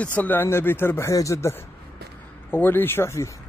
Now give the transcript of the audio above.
تصلي على النبي تربح يا جدك، هو اللي يشفع فيك.